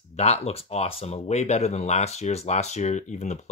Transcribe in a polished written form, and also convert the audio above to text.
That looks awesome. Way better than last year's. Last year, even the